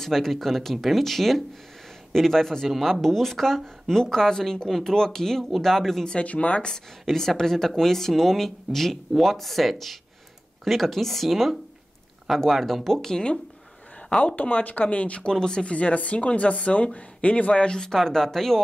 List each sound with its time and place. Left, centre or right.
0.0 s speech: centre
4.6 s speech: centre
4.9 s speech: centre
6.0 s a woman's voice: left
7.1 s speech: centre
14.2 s a woman's voice: left
15.3 s speech: centre
15.6 s a woman's voice: left; by 18.6 s centre